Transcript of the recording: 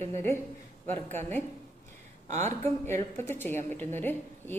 പറ്റുന്നൊരു വർക്കാണ്. ആർക്കും എളുപ്പത്തിൽ ചെയ്യാൻ പറ്റുന്നൊരു.